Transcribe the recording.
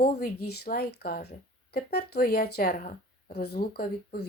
Відійшла і каже: "Тепер твоя черга". Розлука відповіла.